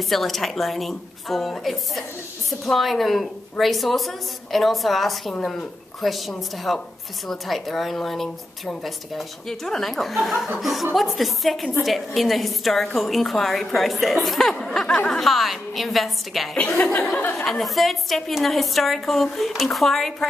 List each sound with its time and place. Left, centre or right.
0.1 s speech: centre
16.5 s speech: left
17.5 s speech: centre